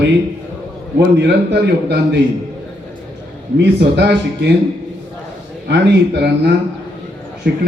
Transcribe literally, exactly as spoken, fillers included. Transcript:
व निरंतर योगदान देईन. मी स्वतः शिकेन आणि इतरांना शिकण्या.